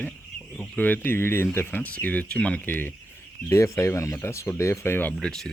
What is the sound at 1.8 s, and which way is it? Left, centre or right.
Speech, centre.